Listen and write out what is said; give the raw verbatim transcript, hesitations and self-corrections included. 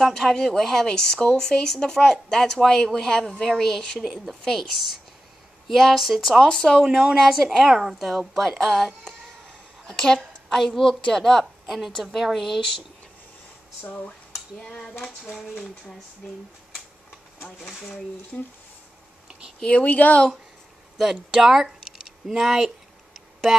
Sometimes it would have a skull face in the front. That's why it would have a variation in the face. Yes, it's also known as an error, though, but uh, I kept, I looked it up, and it's a variation. So, yeah, that's very interesting. Like a variation. Here we go. The Dark Knight.